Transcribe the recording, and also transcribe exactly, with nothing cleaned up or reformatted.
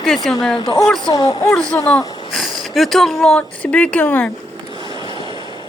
Cristiano Ronaldo. Al sana, al sana. Yeter lan Spikerman.